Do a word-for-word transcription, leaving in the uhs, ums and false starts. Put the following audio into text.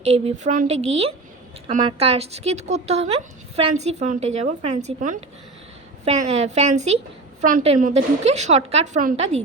AB ফন্টে গিয়ে আমার কাজ কি করতে হবে, ফ্যান্সি ফন্টে যাব। Fancy font, fancy ফন্টের মধ্যে ঢুকে শর্টকাট ফন্টটা দিয়ে।